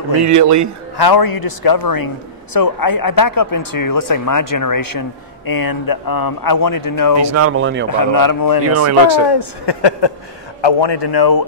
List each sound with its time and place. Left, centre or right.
0.3 s a man's voice: right
0.9 s speech: left
7.2 s speech: right
7.9 s speech: left
8.6 s speech: right
9.3 s speech: left